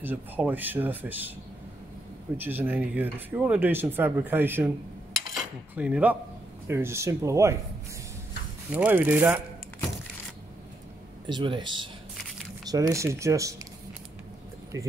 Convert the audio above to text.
is a polished surface, which isn't any good. If you want to do some fabrication and clean it up, there is a simpler way. And the way we do that is with this. So this is just, you can